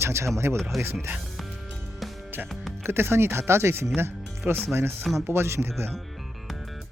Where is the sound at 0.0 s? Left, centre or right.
Right.